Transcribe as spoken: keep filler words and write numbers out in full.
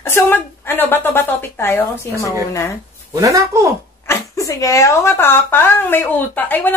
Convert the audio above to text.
So, mag, ano, bato-ba topic tayo kung sino Ah, sige. mauna. Una na ako. Sige, oh, matapang. May utak. Ay, wala.